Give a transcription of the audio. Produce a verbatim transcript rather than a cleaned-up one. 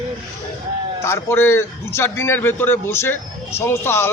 তারপরে দু চার দিনের ভেতরে বসে সমস্ত।